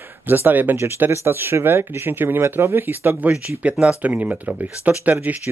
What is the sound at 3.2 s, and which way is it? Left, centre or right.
Speech, right.